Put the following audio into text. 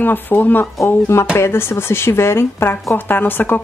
Uma forma ou uma pedra, se vocês tiverem, para cortar a nossa cocada.